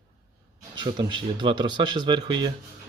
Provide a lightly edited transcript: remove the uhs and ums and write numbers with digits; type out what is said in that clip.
Що там ще є? Два троса ще зверху є.